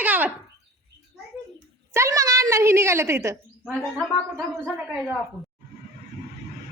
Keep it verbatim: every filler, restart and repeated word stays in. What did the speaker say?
गावात? चल मग, अण्णा ही निघाले तर इथं. माझा थांबा, आपण थांबून संध्याकाळी जाऊ आपण.